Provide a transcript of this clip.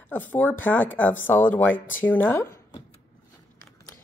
A 4-pack of solid white tuna.